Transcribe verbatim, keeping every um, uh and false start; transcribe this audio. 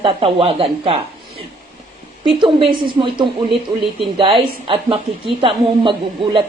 Tatawagan ka. Pitong beses mo itong ulit-ulitin, guys, at makikita mo, magugulat.